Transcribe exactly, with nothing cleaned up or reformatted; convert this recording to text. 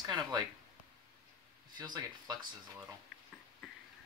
Kind of like, it feels like it flexes a little.